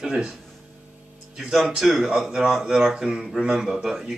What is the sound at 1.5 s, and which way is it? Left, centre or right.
Speech, centre.